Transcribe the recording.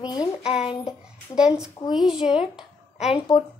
And then squeeze it and put.